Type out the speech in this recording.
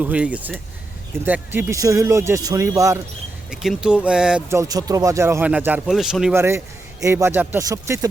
হয়ে গেছে। কিন্তু একটি বিষয় হলো যে শনিবার কিন্তু জলছত্র বাজার হয় না, যার ফলে শনিবারে এই বাজারটা সবচেয়ে।